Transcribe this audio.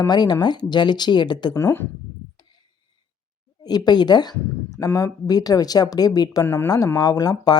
மாதிரி நம்ம ஜலிச்சு எடுத்துக்கணும். இப்போ இதை நம்ம பீட்டரை வச்சு அப்படியே பீட் பண்ணோம்னா அந்த மாவுலாம்.